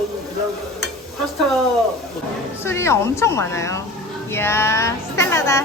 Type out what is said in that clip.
그냥 파스타. 술이 엄청 많아요. 이야, 스텔라다.